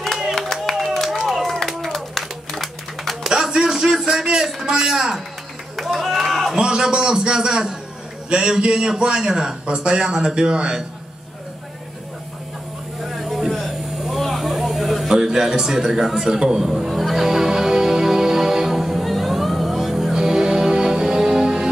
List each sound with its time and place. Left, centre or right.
0.3 s a sound: centre
1.2 s run: centre
2.0 s clapping: centre
3.3 s a sound: centre
4.6 s a man's voice: centre
5.8 s run: centre
6.5 s a man's voice: centre
13.0 s vehicle: centre
15.0 s a man's voice: centre
16.9 s music: centre